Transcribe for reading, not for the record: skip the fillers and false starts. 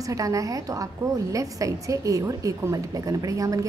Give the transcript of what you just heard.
हटाना है तो आपको लेफ्ट साइड से ए और ए को मल्टीप्लाई करना पड़ेगा। यहाँ बन गया।